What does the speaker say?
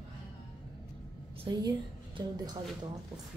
सही है, चलो दिखा देता हूँ आपको।